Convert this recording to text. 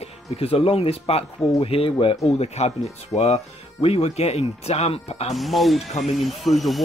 Because along this back wall here where all the cabinets were, we were getting damp and mould coming in through the